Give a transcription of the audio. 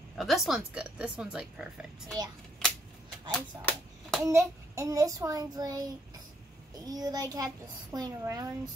Oh, this one's good. This one's like perfect. Yeah. I saw it. And this one's like, you like have to swing around.